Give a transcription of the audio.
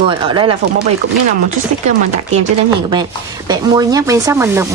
Rồi ở đây là phần bao bì cũng như là một chút sticker mình tặng kèm cho đơn hàng của bạn. Bạn mua nhé, bên shop mình được.